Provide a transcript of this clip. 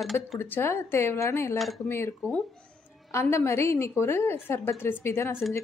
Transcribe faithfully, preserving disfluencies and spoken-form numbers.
சர்பத் குடித்தா தேவையான எல்லாருக்குமே இருக்கும். அந்த மாதிரி இன்றைக்கி ஒரு சர்பத் ரெசிபி தான் நான் செஞ்சு.